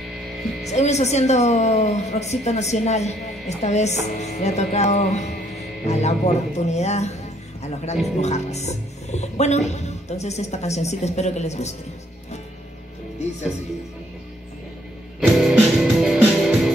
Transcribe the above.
Seguimos haciendo Rockcito Nacional. Esta vez le ha tocado a la oportunidad a los grandes mojarras. Bueno, entonces esta cancioncita espero que les guste. Dice así.